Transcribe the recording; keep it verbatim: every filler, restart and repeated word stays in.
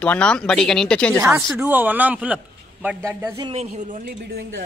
One arm, but he can interchange his arms. He has To do a one arm pull up, but that doesn't mean he will only be doing the.